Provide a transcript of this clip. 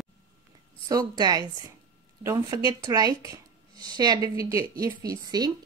So guys, don't forget to like, share the video if you think.